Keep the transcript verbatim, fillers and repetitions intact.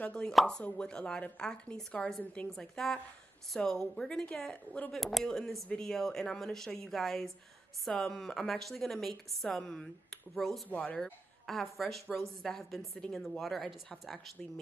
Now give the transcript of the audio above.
Struggling also with a lot of acne scars and things like that. So we're gonna get a little bit real in this video, and I'm gonna show you guys some, I'm actually gonna make some rose water. I have fresh roses that have been sitting in the water. I just have to actually make.